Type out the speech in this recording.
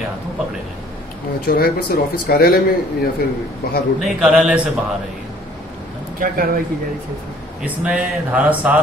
हाथों पकड़े गए। चौराहे पर सर, ऑफिस कार्यालय में या फिर बाहर रोड? नहीं, कार्यालय से बाहर है ये। क्या कार्रवाई की जा रही है इसमें? धारा 7।